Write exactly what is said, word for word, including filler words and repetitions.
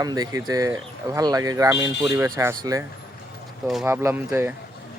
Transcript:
দেখি যে ভাল লাগে গ্রামীণ পরিবেশে আসলে। তো ভাবলাম যে।